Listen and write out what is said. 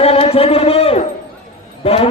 చేయకూడదు.